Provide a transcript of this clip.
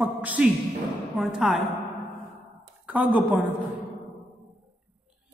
પક્ષી પણ થાય, ખગ પણ થાય.